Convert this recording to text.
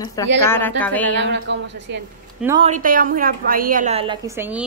Nuestras caras, cabello. Laura cómo se siente. No, ahorita ya vamos a ir ahí a la quinceañera.